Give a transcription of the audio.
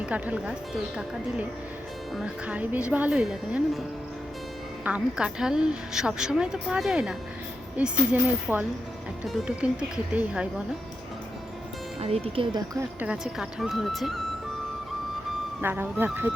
কাঁঠাল গাছ, তো ওই কাকা দিলে আমরা খাই, বেশ ভালোই লাগে জানো তো। আম কাঁঠাল সব সময় তো পাওয়া যায় না, এই সিজনের ফল একটা দুটো কিন্তু খেতেই হয় বলো। আর এদিকেও দেখো একটা গাছে কাঁঠাল ধরেছে, দাঁড়াও দেখাই।